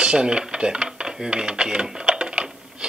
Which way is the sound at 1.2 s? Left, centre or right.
Right.